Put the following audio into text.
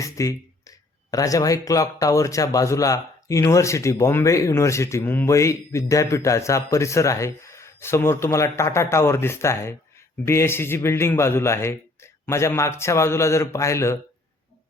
दिसती. राजाभाई क्लॉक टावरच्या बाजूला university, Bombay university, Mumbai विद्यापीठाचा परिसर आहे. समोर तुम्हाला टाटा टावर दिसत आहे. BSCची बिल्डिंग बाजूला आहे. माझ्या मागच्या बाजूला जर पाहिलं.